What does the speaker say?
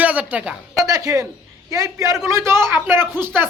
2000 টাকা। দেখেন এই পেয়ারগুলোই তো আপনারা খুঁজতে।